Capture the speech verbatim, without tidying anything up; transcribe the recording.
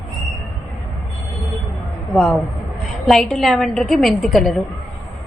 Wow, light లావెండర్కి మెంతి colour.